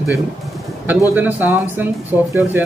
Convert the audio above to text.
തരും. അതുപോലെ തന്നെ സാംസങ് സോഫ്റ്റ്വെയർ ചെയ്യാൻ.